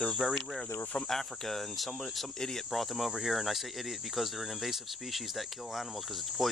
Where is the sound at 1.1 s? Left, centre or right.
Centre.